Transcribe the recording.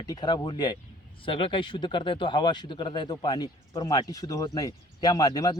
माती खराब होली आहे. सगळं काही शुद्ध करता येतो, हवा शुद्ध करता येतो, पाणी, पण माती शुद्ध होत नाही. त्या माध्यमात.